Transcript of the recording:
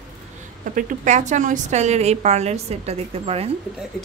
তারপর একটু প্যাঁচানো স্টাইলের এই পার্লের সেটটা দেখতে পারেন।